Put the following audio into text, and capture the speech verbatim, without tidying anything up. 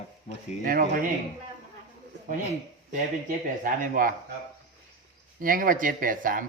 บ่ถือ แม่นบ่พ่อเฮง พ่อเฮงแปลเป็นเจ็ดแปดสามแม่นบ่ ครับ ยังคือว่าเจ็ดแปดสาม